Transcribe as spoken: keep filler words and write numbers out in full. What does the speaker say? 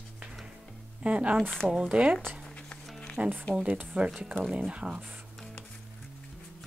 And unfold it and fold it vertically in half.